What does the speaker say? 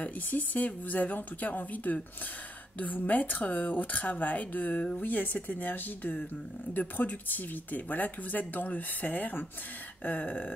Ici, c'est vous avez en tout cas envie de vous mettre au travail, oui, il y a cette énergie de productivité. Voilà, que vous êtes dans le faire.